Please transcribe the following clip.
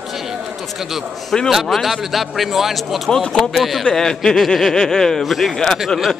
Tô ficando www.premiumwines.com.br. Obrigado, né?